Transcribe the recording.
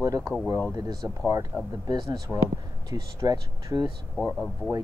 Political world, it is a part of the business world to stretch truths or avoid.